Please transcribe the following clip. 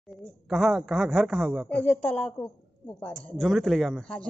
कहाँ कहाँ घर कहाँ हुआ आपका? ये जो तालाब के ऊपर है। झुमरी तलैया में। हाँ।